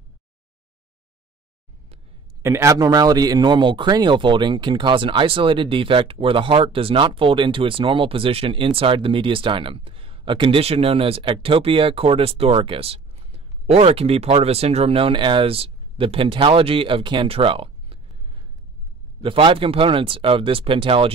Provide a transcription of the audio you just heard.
An abnormality in normal cranial folding can cause an isolated defect where the heart does not fold into its normal position inside the mediastinum, a condition known as ectopia cordis thoracis. Or it can be part of a syndrome known as the pentalogy of Cantrell. The five components of this pentalogy